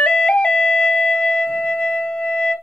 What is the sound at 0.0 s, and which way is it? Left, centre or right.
Music, centre.